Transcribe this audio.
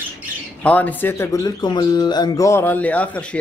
ها نسيت أقول لكم الانجورا اللي آخر شيء.